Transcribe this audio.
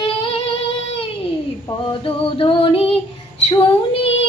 পদধ্বনি শুনি।